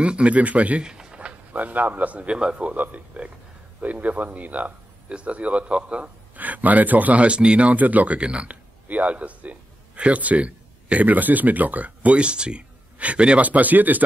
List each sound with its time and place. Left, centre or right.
0.0 s speech: right
0.8 s a sound: right
1.5 s speech: right
2.2 s a man's voice: right
2.7 s a man's voice: right
6.3 s speech: right
7.2 s a man's voice: right
7.7 s speech: right
8.2 s a man's voice: right
8.8 s a man's voice: right
11.1 s speech: right
13.4 s speech: right